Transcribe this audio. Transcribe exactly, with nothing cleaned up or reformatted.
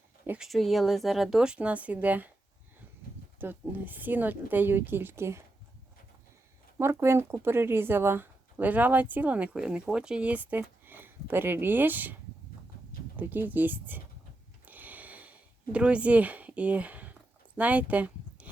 Якщо є, але зараз дощ у нас іде, то сіно даю тільки. Морквинку перерізала. Лежала ціла, не хоче їсти. Переріж, тоді їсть. Друзі, і знаєте,